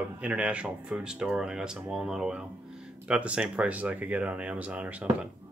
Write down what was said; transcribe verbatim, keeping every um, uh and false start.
International food store and I got some walnut oil. About the same price as I could get it on Amazon or something.